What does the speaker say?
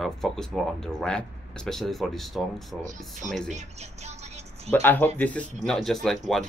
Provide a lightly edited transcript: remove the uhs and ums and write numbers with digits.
Focus more on the rap, especially for this song. So it's amazing. But I hope this is not just like one.